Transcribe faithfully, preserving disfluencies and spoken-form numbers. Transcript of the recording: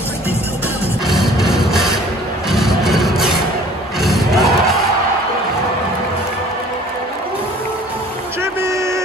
Jimmy!